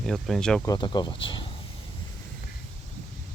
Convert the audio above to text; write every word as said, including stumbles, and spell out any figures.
I od poniedziałku atakować.